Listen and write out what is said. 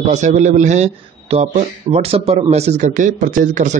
पास available हैं, तो आप व्हाट्सएप पर मैसेज करके परचेज कर सकते।